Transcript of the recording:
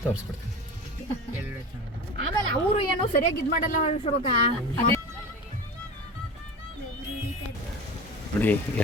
ತೋರಿಸ್ಕೊಡ್ತೀನಿ. ಆಮೇಲೆ ಅವರು ಏನೋ ಸರಿಯಾಗಿ ಇದ್ ಮಾಡಲ್ಲ ಶೋಭಕ್ಕ. ನೋಡಿ.